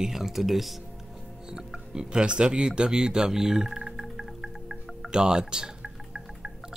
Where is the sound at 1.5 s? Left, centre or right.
Centre.